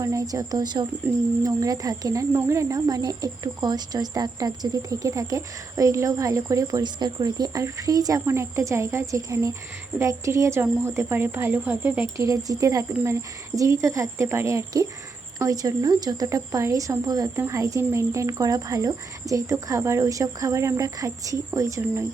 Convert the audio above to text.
যত সব নোংরা থাকে না, নোংরা না মানে একটু কষ টস দাগ টাগ যদি থেকে থাকে, ওইগুলোও ভালো করে পরিষ্কার করে দিই। আর ফ্রিজ এমন একটা জায়গা যেখানে ব্যাকটেরিয়া জন্ম হতে পারে, ভালোভাবে ব্যাকটেরিয়া জিতে থাক মানে জীবিত থাকতে পারে আর কি। ওই জন্য যতটা পারে সম্ভব একদম হাইজিন মেনটেন করা ভালো, যেহেতু খাবার ওই সব খাবার আমরা খাচ্ছি ওই জন্যই।